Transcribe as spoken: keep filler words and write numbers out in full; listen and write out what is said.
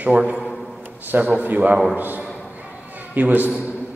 Short several few hours. He was